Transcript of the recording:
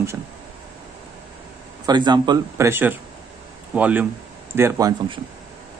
Function. For example, pressure, volume, they are point function.